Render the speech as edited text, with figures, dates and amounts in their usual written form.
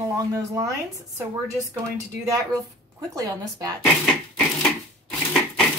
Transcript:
Along those lines, so we're just going to do that real quickly on this batch.